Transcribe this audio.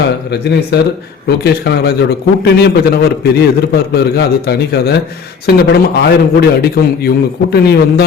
Rajini sir Lokesh கனகராஜோட கூட்டணியை பற்றின ஒரு பெரிய எதிர்பார்ப்பு இருக்குது. அது தனி கதை. ஸோ இந்த படம் 1000 கோடி அடிக்கும். இவங்க கூட்டணி வந்தால்.